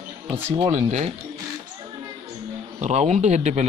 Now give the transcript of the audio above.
പ്രസിവോളിന്റെ round head.